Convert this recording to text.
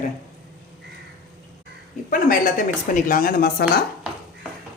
இப்போ நம்ம எல்லாத்தையும் மிக்ஸ் பண்ணிக்கலாங்க அந்த மசாலா.